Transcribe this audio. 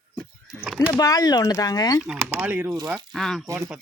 இந்த பாலில் ஒன்று தாங்க. பால் 20 ரூபா. ஆ. கோன் 10.